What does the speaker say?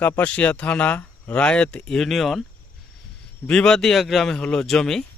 কাপাসিয়া থানা, রায়েত ইউনিয়ন, বিবাদিয়া গ্রামে হলো জমি।